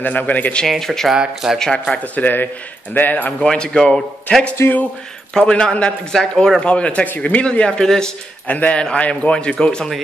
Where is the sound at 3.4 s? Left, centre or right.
Centre.